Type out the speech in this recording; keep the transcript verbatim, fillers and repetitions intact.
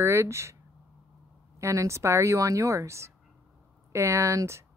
Encourage and inspire you on yours. And